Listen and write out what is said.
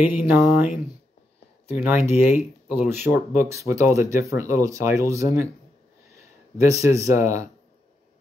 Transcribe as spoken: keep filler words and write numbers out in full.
eighty-nine through ninety-eight, the little short books with all the different little titles in it. This is uh,